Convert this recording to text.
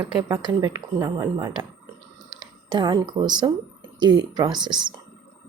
పక్కన పెట్టుకున్నాం అనమాట. దానికోసం ఈ ప్రాసెస్.